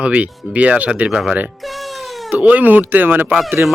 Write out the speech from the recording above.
হবি বিয়ে আর শাদির ব্যাপারে। তো ওই মুহূর্তে মানে পাত্রীর।